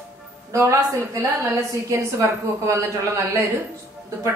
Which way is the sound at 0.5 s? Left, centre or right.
Right.